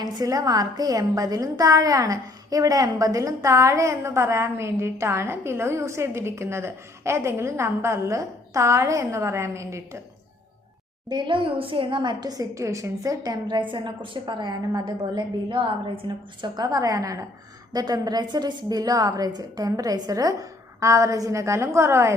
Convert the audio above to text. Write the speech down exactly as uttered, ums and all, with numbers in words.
സയൻസിലെ mark എൺപതിലും താഴെയാണ്. ഇവിടെ എൺപതിലും താഴെ എന്ന് പറയാൻ വേണ്ടിയിട്ടാണ് ബിലോ യൂസ് ചെയ്തിരിക്കുന്നത്. ഏതെങ്കിലും നമ്പറിൽ താഴെ എന്ന് പറയാൻ വേണ്ടിയിട്ട്. ബിലോ യൂസ് ചെയ്യുന്ന മറ്റു സിറ്റുവേഷൻസ് ടെമ്പറേച്ചറിനെ കുറിച്ച് പറയാനും അതുപോലെ ബിലോ ആവറേജിനെ കുറിച്ചൊക്കെ പറയാനാണ്. The temperature is below average. Temperature ആവറേജിനേക്കാളും കുറവായിരിക്കും.